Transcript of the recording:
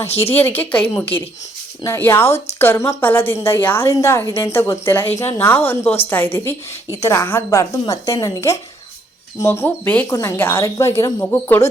ಹಿರಿಯರಿಗೆ ಕೈ ಮುಗೀರಿ. ಯಾವ ಕರ್ಮ ಫಲದಿಂದ ಯಾರಿಂದ ಆಗಿದೆ ಅಂತ ಗೊತ್ತಿಲ್ಲ. ಈಗ ನಾವು ಅನುಭವಿಸ್ತಾ ಇದ್ದೀವಿ. ಈ ಥರ ಆಗಬಾರ್ದು. ಮತ್ತು ನನಗೆ ಮಗು ಬೇಕು, ನನಗೆ ಆರೋಗ್ಯವಾಗಿರೋ ಮಗು ಕೊಡು.